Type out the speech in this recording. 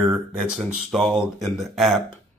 That's installed in the app.